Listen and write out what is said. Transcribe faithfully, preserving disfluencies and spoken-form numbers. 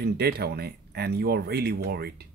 Data on it and you are really worried.